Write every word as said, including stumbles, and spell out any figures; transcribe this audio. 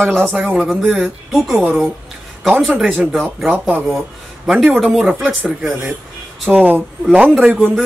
Loss ஆக உங்களுக்கு வந்து தூக்கம் வரும், concentration drop drop ஆகும், வண்டி ஓட்டும் போது ரெஃப்ளெக்ஸ் இருக்காது. ஸோ லாங் டிரைவ்க்கு வந்து.